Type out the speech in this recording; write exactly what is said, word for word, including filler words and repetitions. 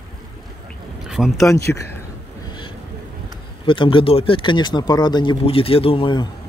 Фонтанчик. В этом году опять, конечно, парада не будет, я думаю.